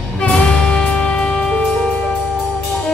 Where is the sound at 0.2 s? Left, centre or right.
Left.